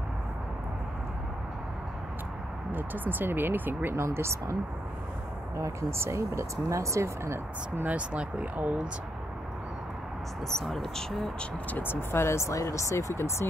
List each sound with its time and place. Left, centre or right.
2.7 s speech: right
3.9 s speech: right
5.6 s speech: right
7.7 s speech: right
10.6 s speech: centre
11.7 s speech: left